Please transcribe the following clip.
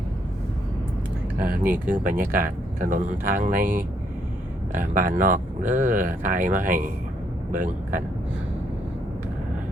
นี่คือบรรยากาศถนนหนทางใน บ้านนอกเด้อถ่ายมาให้ เบิ่งกัน